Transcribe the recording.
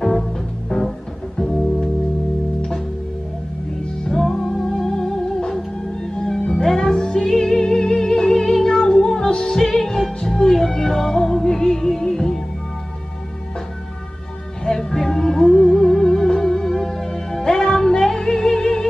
Every song that I sing, I wanna sing it to your glory. Every move that I make.